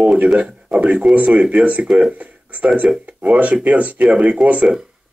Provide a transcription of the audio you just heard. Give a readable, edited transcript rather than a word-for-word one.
Да, абрикосовые, персиковые. Кстати, ваши персики и абрикосы.